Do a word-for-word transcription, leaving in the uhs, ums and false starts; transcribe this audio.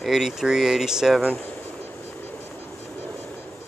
eighty-three, eighty-seven.